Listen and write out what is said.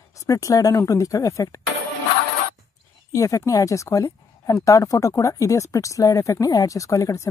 Split slide అని ఉంటుంది ఇక్కడ ఎఫెక్ట్, ఈ ఎఫెక్ట్ని యాడ్ చేసుకోవాలి. And third photo కూడా ఇదే స్ప్లిట్ స్లైడ్ ఎఫెక్ట్ని యాడ్ చేసుకోవాలి. ఇక్కడ.